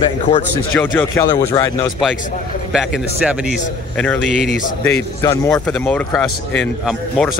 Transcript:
Bettencourt since JoJo Keller was riding those bikes back in the 70s and early 80s. They've done more for the motocross and motorcycle.